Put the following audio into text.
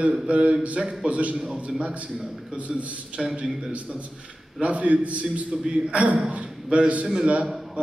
Very exact position of the maxima, because it's changing. There is not roughly, it seems to be very similar.